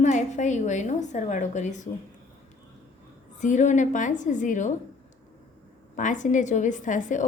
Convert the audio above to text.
FI યુઆઈનો સરવાળો કરીશું. 0 ને 5 0, 5 ને 24 થશે.